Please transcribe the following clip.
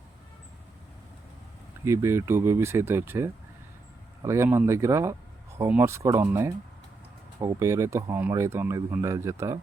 ఈ 2 బేబీస్ అయితే వచ్చాయి. అలాగే మన దగ్గర హోమర్స్ కూడా ఉన్నాయి. ఒక పేరు అయితే హోమర్ అయితే ఉంది, ఇదిగోండి జత.